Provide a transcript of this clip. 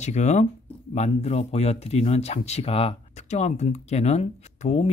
지금 만들어 보여드리는 장치가 특정한 분께는 도움이